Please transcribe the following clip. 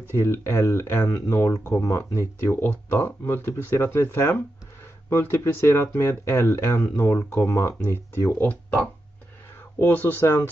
Till ln 0,98 multiplicerat med 5 multiplicerat med ln 0,98. Och så sen.